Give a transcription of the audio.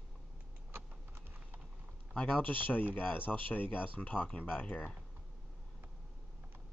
Like, I'll just show you guys. I'll show you guys what I'm talking about here.